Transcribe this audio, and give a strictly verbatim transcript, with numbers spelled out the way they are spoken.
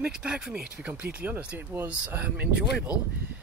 Mixed bag for me, to be completely honest. It was um, enjoyable.